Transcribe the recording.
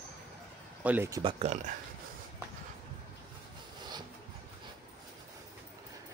Olha aí que bacana.